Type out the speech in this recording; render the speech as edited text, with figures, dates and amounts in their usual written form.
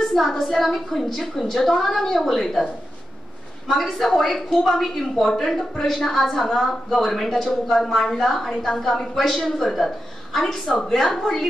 ना तसल्यार आमी खंयचे खंयच्या तोंडान आमी हें उलयतात? म्हाका दिसता हो एक खूब आमी इम्पॉर्टंट प्रश्न आज हांगा गव्हर्मेंटाच्या मुखार मांडला आनी तांकां आमी क्वेश्चन करतात. आनी सगळ्यांत व्हडली.